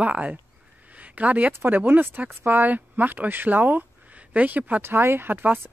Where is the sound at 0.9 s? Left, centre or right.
Right.